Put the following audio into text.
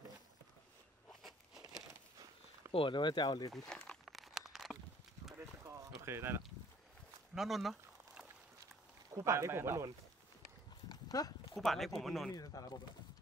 โอ้นึกว่าจะเอาลิ้น โอเคได้ละ น้องนนท์เนาะ ครูป่าเรียกผมว่านนท์ ฮะ ครูป่าเรียกผมว่านนท์ สารระบบ